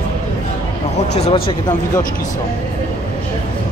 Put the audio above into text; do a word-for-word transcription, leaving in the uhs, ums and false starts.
No chodźcie, zobaczcie, jakie tam widoczki są.